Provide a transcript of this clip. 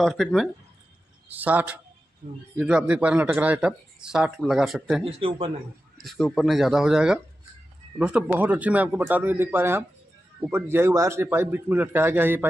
Feet में 60, ये जो आप देख पा रहे हैं लटक रहा है टब, 60 लगा सकते हैं, इसके ऊपर नहीं, इसके ऊपर नहीं, ज़्यादा हो जाएगा। दोस्तों बहुत अच्छी, मैं आपको बता दूं, ये देख पा रहे हैं आप ऊपर जीआई वायर से पाइप बीच में लटकाया गया है, ये पाइप।